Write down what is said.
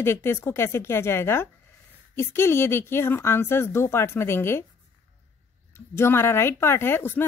देखते हैं इसको कैसे किया जाएगा। इसके लिए देखिए हम आंसर्स दो पार्ट्स में देंगे। जो हमारा राइट पार्ट है उसमें।